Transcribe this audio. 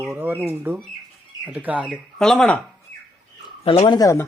ഓരോ ഉണ്ടും എന്നിട്ട് കാല്. വെള്ളം വേണോ? വെള്ളം വേണേ തരാം.